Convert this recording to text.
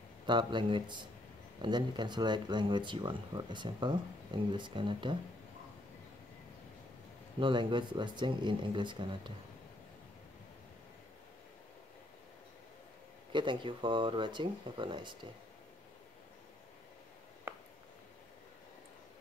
Tap language, and then you can select language you want. For example, English Canada. No language was changed in English Canada. Okay, thank you for watching. Have a nice day.